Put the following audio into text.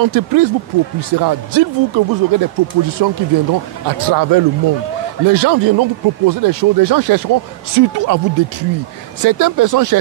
L'entreprise vous propulsera. Dites-vous que vous aurez des propositions qui viendront à travers le monde. Les gens viendront vous proposer des choses. Les gens chercheront surtout à vous détruire. Certaines personnes chercheront